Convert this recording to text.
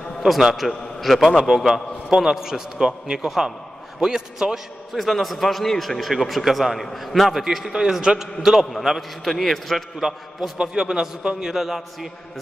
To znaczy, że Pana Boga ponad wszystko nie kochamy. Bo jest coś, co jest dla nas ważniejsze niż Jego przykazanie. Nawet jeśli to jest rzecz drobna, nawet jeśli to nie jest rzecz, która pozbawiłaby nas zupełnie relacji.